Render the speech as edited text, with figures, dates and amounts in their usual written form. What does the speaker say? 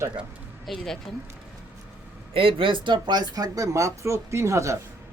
টাকা। এই যে দেখেন, এই ড্রেসটার প্রাইস থাকবে মাত্র 3000।